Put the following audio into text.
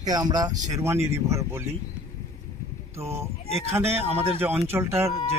আমরা শেরওয়ানি রিভার বলি। তো এখানে আমাদের যে অঞ্চলটার যে